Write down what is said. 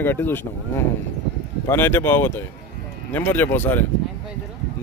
కట్టి చూసినాము. పని అయితే బాగోతాయి. నెంబర్ చెప్పు ఒకసారి. 950.